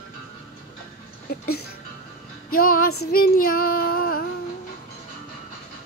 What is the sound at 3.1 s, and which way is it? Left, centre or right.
Child singing, left.